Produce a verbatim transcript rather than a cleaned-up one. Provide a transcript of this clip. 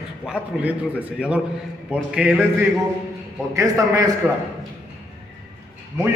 cuatro litros de sellador. ¿Por qué les digo? Porque esta mezcla muy